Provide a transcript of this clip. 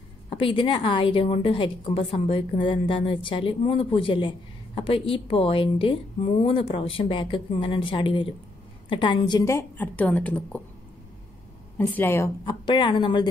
അപ്പോൾ ഇതിനെ 1000 കൊണ്ട് ഹരിക്കുമ്പോൾ സംഭവിക്കുന്നത് എന്താണെന്ന് വെച്ചാൽ 3 പൂജ്യമല്ലേ? അപ്പോൾ ഈ പോയിന്റ് 3 പ്രാവശ്യം ബാക്കൊക്കെ ഇങ്ങനെ ചാടി വരും. എന്നിട്ട് 5-ന്റെ അടുത്ത് വന്നിട്ട് നിൽക്കും. മനസ്സിലായോ? അപ്പോഴാണ് നമ്മൾ